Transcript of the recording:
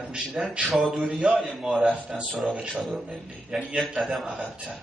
پوشیدن، چادریای ما رفتن سراغ چادر ملی، یعنی یک قدم عقب‌تر.